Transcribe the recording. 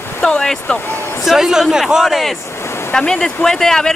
Todo esto. ¡Sois los mejores! También después de haber